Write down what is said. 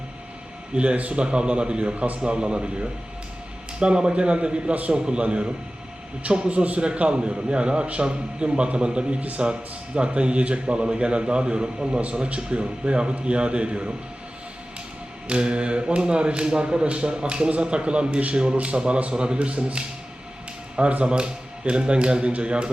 ile sudak avlanabiliyor, kasna avlanabiliyor. Ben ama genelde vibrasyon kullanıyorum. Çok uzun süre kalmıyorum. Yani akşam gün batımında bir iki saat zaten yiyecek balımı genelde alıyorum. Ondan sonra çıkıyorum veyahut iade ediyorum. Onun haricinde arkadaşlar, aklınıza takılan bir şey olursa bana sorabilirsiniz. Her zaman elimden geldiğince yardım